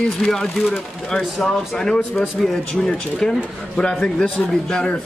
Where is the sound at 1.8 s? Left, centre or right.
Centre.